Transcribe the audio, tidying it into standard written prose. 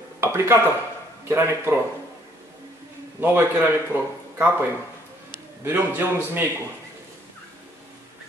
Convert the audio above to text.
Аппликатор Керамик Pro. Новая Керамик Pro. Капаем. Берем, делаем змейку.